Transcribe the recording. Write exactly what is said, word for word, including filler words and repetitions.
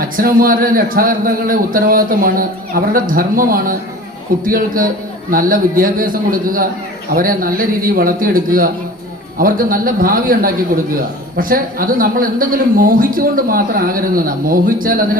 അച്ഛനമ്മമാരുടെ രക്ഷാകർത്താക്കളുടെ ഉത്തരവാദിത്തമാണ്, അവരുടെ ധർമ്മമാണ് കുട്ടികൾക്ക് നല്ല വിദ്യാഭ്യാസം കൊടുക്കുക, അവരെ നല്ല രീതിയിൽ വളർത്തിയെടുക്കുക, അവർക്ക് നല്ല ഭാവി ഉണ്ടാക്കി കൊടുക്കുക. പക്ഷേ അത് നമ്മൾ എന്തെങ്കിലും മോഹിച്ചുകൊണ്ട് മാത്രം ആകരുതെന്നാണ്. മോഹിച്ചാൽ അതിന്.